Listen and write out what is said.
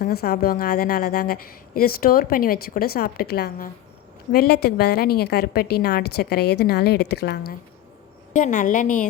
சாப்பிடுவாங்க. அதனால தாங்க இதை ஸ்டோர் பண்ணி வச்சு கூட சாப்பிட்டுக்கலாங்க. வெல்லத்துக்கு பதிலாக நீங்கள் கருப்பட்டி, நாட்டு சர்க்கரை எதுனாலும் எடுத்துக்கலாங்க. நல்லெண்ணெயை.